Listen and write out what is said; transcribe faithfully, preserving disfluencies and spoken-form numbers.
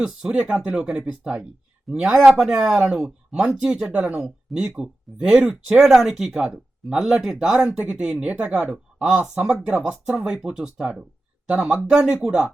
సూర్యకాంతిలో కనిపిస్తాయి. న్యాయాపన్యాయాలను, మంచి చెడ్డలను మీకు వేరు చేయడానికి కాదు. నల్లటి దారం తెగితే నేతగాడు ఆ సమగ్ర వస్త్రం వైపు చూస్తాడు. తన మగ్గాన్ని కూడా.